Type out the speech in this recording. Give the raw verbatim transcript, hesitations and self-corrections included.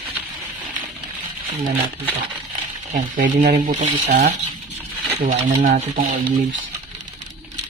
Tignan natin to. Ayan, pwede na rin po itong isa. Hiwain na natin itong old leaves.